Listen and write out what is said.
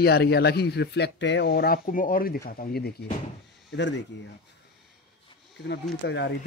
आ रही है, अलग ही रिफ्लेक्ट है। और आपको मैं और भी दिखाता हूँ, ये देखिए, इधर देखिए आप कितना दूर तक जा रही है।